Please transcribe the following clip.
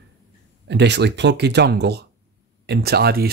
And basically plug your dongle into either your